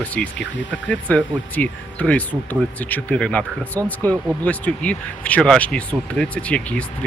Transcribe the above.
Російських літаки. Це оті три Су-34 над Херсонською областю і вчорашній Су-30, який